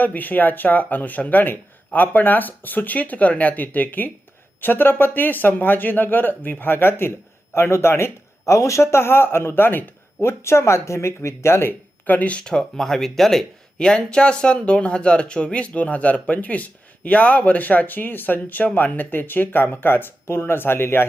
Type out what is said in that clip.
विषयाच्या अनुषंगाने आपणास सूचित करण्यात येते की छत्रपती संभाजीनगर विभागातील अनुदानित, अंशतः अनुदानित उच्च माध्यमिक विद्यालय, कनिष्ठ महाविद्यालय यांच्या सन 2024-2025 या वर्षाची संच मान्यतेचे कामकाज पूर्ण झालेले आहे.